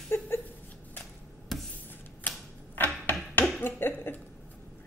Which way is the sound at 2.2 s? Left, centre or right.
Left.